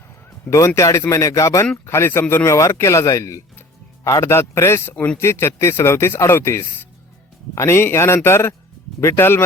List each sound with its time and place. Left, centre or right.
0.8 s speech: left